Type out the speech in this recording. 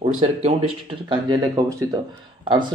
ଓଡ଼ିଶାର କେଉଁ ଡିଷ୍ଟ୍ରିକ୍ଟରେ କାଞ୍ଜିଆ ଲେକ୍ ଅବସ୍ଥିତ? ଆନ୍ସର।